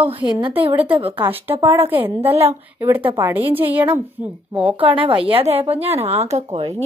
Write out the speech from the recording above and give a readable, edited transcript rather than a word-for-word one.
ഇന്നത്തെ ഇവിടുത്തെ കഷ്ടപ്പാടൊക്കെ എന്തെല്ലാം, ഇവിടുത്തെ പണിയും ചെയ്യണം. മോക്കാണെ വയ്യാതെ ആയപ്പോൾ ഞാൻ ആകെ കുഴങ്ങി.